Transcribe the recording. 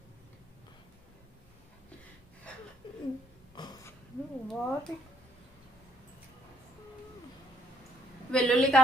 వెల్లుల్లి.